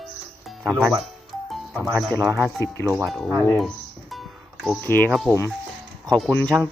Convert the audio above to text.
3,000 กิโลวัตต์ประมาณนั้น 3,750 กิโลวัตต์โอ้ ห้าแรง โอเคครับผม ขอบคุณช่าง